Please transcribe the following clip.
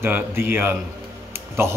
The